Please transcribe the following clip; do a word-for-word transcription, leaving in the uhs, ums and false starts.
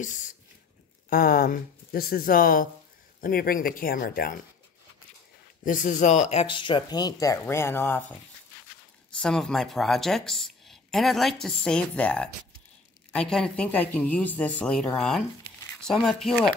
Um, this is all, let me bring the camera down. This is all extra paint that ran off of some of my projects, and I'd like to save that. I kind of think I can use this later on. So I'm gonna peel it.